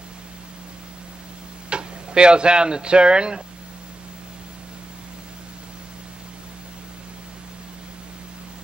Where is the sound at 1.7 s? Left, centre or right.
Right.